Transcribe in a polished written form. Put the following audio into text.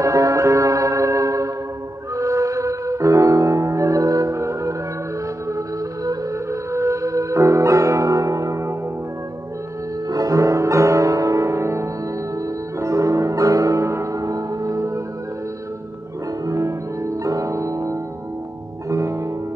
(no speech)